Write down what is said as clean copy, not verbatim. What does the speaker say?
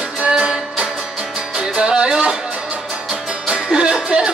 이제 깨달아요. 그대.